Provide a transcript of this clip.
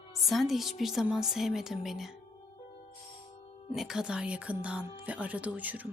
Sen de hiçbir zaman sevmedin beni. Ne kadar yakından ve arada uçurum.